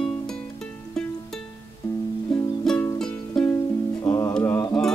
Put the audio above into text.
Ara.